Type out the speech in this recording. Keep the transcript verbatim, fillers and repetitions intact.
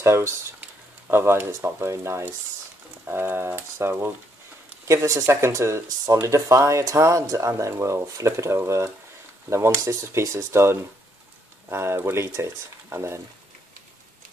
Toast, otherwise it's not very nice. Uh, so we'll give this a second to solidify a tad, and then we'll flip it over. And then once this piece is done, uh, we'll eat it, and then.